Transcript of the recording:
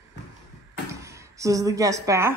So this is the guest bath.